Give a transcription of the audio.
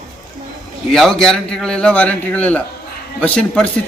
ಇವು ಯಾವ ಗ್ಯಾರಂಟಿಗಳಿಲ್ಲ, ವಾರಂಟಿಗಳಿಲ್ಲ. ಬಸ್ಸಿನ ಪರಿಸ್ಥಿತಿ.